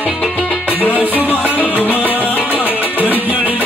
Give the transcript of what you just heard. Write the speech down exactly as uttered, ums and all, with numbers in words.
يا شمع الغمامة.